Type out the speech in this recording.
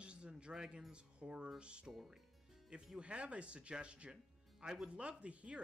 Dungeons & Dragons horror story. If you have a suggestion, I would love to hear